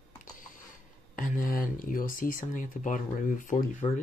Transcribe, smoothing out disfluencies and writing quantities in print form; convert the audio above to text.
And then you'll see something at the bottom, remove 40 vertices.